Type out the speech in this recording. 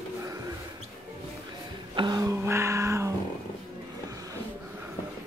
Oh, wow.